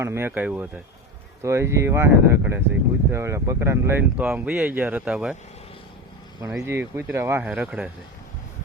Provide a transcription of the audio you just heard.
Make આવ્યો હતો તો હજી વાહે જ રખડે છે કૂતરા. ઓલા બકરાને લઈને તો આમ વૈયા ગયા રતાભાઈ, પણ હજી કૂતરા વાહે રખડે છે.